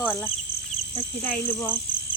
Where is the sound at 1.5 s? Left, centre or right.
Centre.